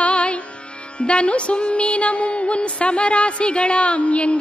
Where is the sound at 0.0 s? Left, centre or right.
Left.